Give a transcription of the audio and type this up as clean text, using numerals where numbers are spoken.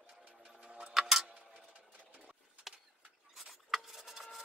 (no speech)